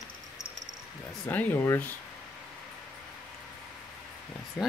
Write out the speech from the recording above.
That's not yours. That's not.